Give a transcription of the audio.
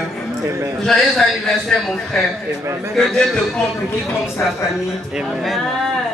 Amen. Joyeux anniversaire, mon frère. Amen. Que Dieu te comble, qui comble sa famille. Amen.